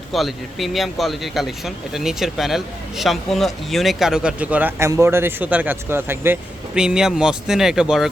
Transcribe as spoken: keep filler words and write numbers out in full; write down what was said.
কোয়ালিটির, প্রিমিয়াম কোয়ালিটির কালেকশন। এটা নিচের প্যানেল সম্পূর্ণ ইউনিক কারুকার্য করা, এমব্রয়ডারি সুতার কাজ করা থাকবে, প্রিমিয়াম মসলিনের একটা বর্ডার।